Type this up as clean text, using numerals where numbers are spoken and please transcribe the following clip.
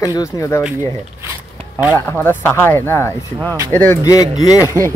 कंजूस नहीं होता, बट ये है हमारा सहा है ना, इसीलिए। ये देखो गे।